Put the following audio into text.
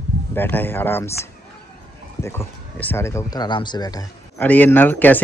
बैठा है आराम से। देखो ये सारे कबूतर आराम से बैठा है। अरे ये नर कैसे।